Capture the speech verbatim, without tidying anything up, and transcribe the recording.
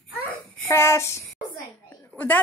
Crash. That.